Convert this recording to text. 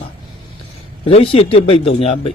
ဘရိတ်ရှစ်တစ်ပိတ်3ညပိတ်။